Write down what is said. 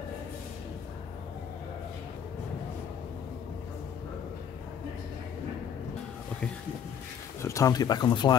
Okay, so it's time to get back on the flight.